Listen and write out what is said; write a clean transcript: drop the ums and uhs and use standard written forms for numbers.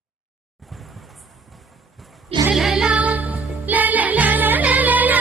La la la la la la la.